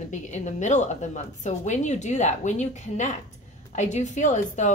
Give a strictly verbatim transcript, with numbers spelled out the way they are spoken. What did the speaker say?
In the middle of the month. So when you do that, when you connect, I do feel as though